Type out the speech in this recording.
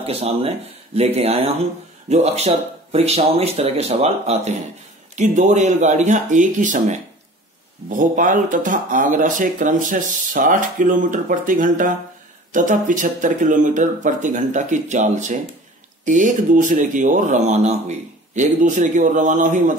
आपके सामने लेके आया हूं, जो अक्सर परीक्षाओं में इस तरह के सवाल आते हैं कि दो रेलगाड़ियां एक ही समय भोपाल तथा आगरा से क्रमशः 60 किलोमीटर प्रति घंटा तथा 75 किलोमीटर प्रति घंटा की चाल से एक दूसरे की ओर रवाना हुई। एक दूसरे की ओर रवाना हुई।